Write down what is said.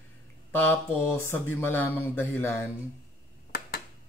Tapos, sa di malamang dahilan,